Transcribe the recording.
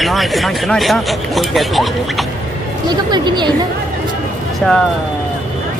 इतना इतना इतना इतना तो कैसे लग रहे हो? मेकअप करके नहीं आई ना। अच्छा।